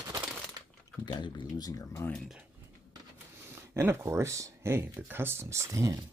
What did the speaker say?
You guys would be losing your mind. And of course, hey, the custom stand.